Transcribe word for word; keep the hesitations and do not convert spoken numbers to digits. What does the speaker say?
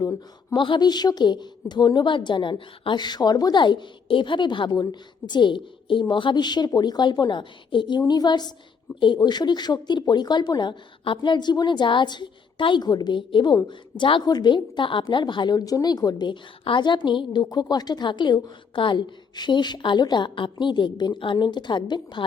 মহাবিশ্বকে ধন্যবাদ জানান আর সর্বদাই এভাবে ভাবুন যে এই মহাবিশ্বের পরিকল্পনা, এই ইউনিভার্স, এই ঐশ্বরিক শক্তির পরিকল্পনা আপনার জীবনে যা আছে তাই ঘটবে এবং যা ঘটবে তা আপনার ভালোর জন্যই ঘটবে। আজ আপনি দুঃখ কষ্টে থাকলেও কাল শেষ আলোটা আপনিই দেখবেন। আনন্দে থাকবেন, ভালো।